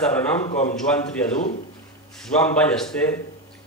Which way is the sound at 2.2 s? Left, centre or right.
Centre.